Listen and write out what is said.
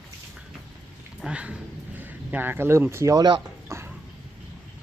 อ่ะ หญ้าก็เริ่มเขียวแล้ว